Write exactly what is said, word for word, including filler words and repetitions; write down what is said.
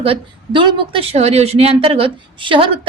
धूळमुक्त शहर योजनेअंतर्गत शहर उत्तर.